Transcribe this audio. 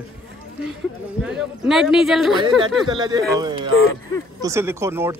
Net नहीं चल रहा। नेट नहीं चल रहा जी। ओए यार, तुसी लिखो नोट।